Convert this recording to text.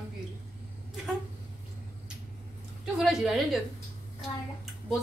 Mbiri. Tivhura zhira nendepi? Kara.